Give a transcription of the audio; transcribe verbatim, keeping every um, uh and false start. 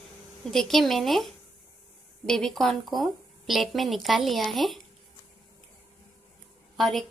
देखिए, मैंने baby corn को प्लेट में निकाल लिया है और एक।